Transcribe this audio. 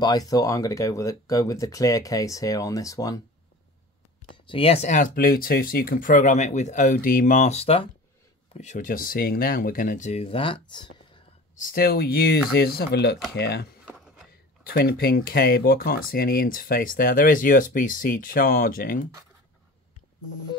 But I thought I'm going to go with the clear case here on this one. So yes, it has Bluetooth, so you can program it with ODMaster, which you're just seeing there, and we're going to do that. Still uses, let's have a look here, twin pin cable. I can't see any interface there. There is USB-C charging.